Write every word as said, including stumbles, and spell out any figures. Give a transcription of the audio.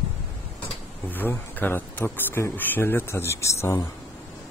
В Каратогское ущелье Таджикистана.